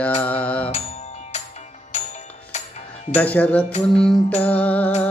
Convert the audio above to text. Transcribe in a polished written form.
దశరథునింట.